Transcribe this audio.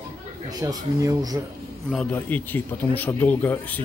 Сейчас мне уже надо идти, потому что долго сидеть.